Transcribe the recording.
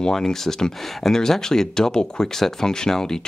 Winding system, and there's actually a double quickset functionality